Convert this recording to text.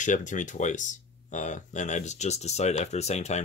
Happened to me twice. And I just decided after the same time.